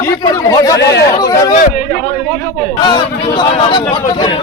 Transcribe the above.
কি করে ভরসা পাবো?